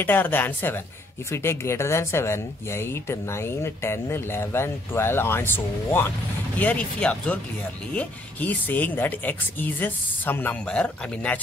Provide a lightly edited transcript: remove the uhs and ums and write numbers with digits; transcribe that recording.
Greater than 7. If we take greater than 7, 8, 9, 10, 11, 12 and so on. Here if we observe clearly, he is saying that x is a some number, I mean natural.